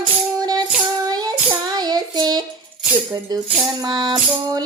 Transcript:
દૂર થઈ જાય છે. સુખ દુઃખમાં બોલ.